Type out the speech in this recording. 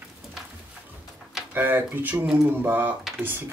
Pichu Mulumba esika.